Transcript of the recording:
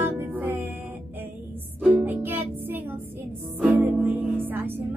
Ugly face. I get singles in a silly place. I see.